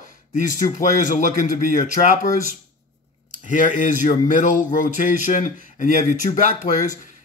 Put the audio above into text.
These two players are looking to be your trappers. Here is your middle rotation, and you have your two back players.